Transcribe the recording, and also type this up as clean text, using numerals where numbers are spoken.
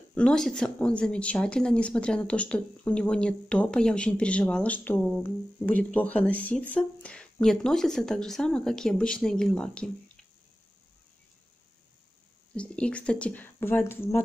Носится он замечательно, несмотря на то, что у него нет топа. Я очень переживала, что будет плохо носиться. Нет, носится так же самое, как и обычные гель-лаки. И, кстати, бывает в